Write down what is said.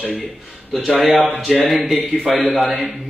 चाहिए। तो चाहे आप जैन इनटेक की फाइल लगा रहे हैं,